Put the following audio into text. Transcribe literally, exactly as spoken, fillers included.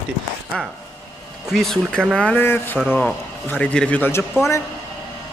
Ah, qui sul canale farò varie di review dal Giappone.